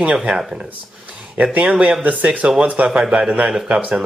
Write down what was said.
Of happiness. At the end, we have the Six of Wands clarified by the Nine of Cups and